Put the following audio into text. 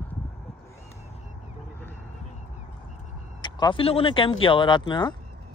काफ़ी लोगों ने कैंप किया हुआ रात में। हाँ।